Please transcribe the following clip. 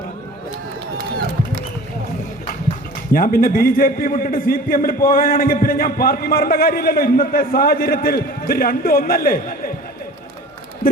ഞാൻ പിന്നെ BJP വിട്ടിട്ട് CPM-ൽ പോകാനാണെങ്കിൽ പിന്നെ ഞാൻ പാർട്ടി മാറേണ്ട കാര്യമില്ലല്ലോ. ഇന്നത്തെ സാഹചര്യത്തിൽ ഇത് രണ്ടും ഒന്നല്ലേ? ഇത്.